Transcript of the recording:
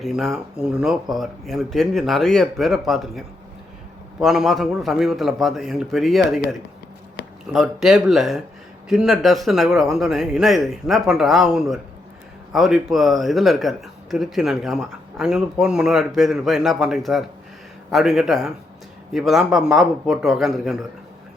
கேட்டிங்கன்னா உங்களுக்கு no power. எனக்கு தெரிஞ்சு நிறைய பேரை பார்த்துருக்கேன். போன மாதம் கூட சமீபத்தில் பார்த்தேன். எங்களுக்கு பெரிய அதிகாரி, அவர் டேபிளில் சின்ன டஸ்ட்டுனா கூட வந்தோடனே என்ன இது, என்ன பண்ணுற ஆகுன்னுவார். அவர் இப்போ இதில் இருக்கார், திருச்சி நினைக்கிறேன். ஆமாம், அங்கேருந்து ஃபோன் பண்ணுவார், அப்படி பேசிட்டு என்ன பண்ணுறீங்க சார் அப்படின்னு கேட்டால், இப்போ தான்ப்பா மாப்பு போட்டு உக்காந்துருக்கேன்னுவார்.